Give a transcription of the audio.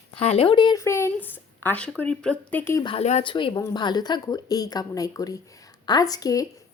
Hello dear friends, আশা করি প্রত্যেকেই ভালো আছো এবং ভালো থাকো এই কামনাই করি। আজকে